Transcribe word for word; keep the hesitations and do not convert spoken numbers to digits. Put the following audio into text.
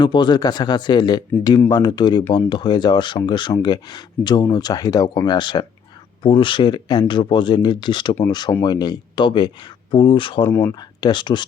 মেনোপজের কাছাকাছি এলে ডিম্বাণু তৈরি বন্ধ হয়ে যাওয়ার সঙ্গে সঙ্গে যৌন চাহিদাও কমে আসে। পুরুষের অ্যান্ড্রোপজের নির্দিষ্ট কোনো সময় নেই, তবে পুরুষ হরমোন টেস্টোস্টেরন।